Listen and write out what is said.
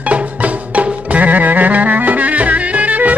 (no speech)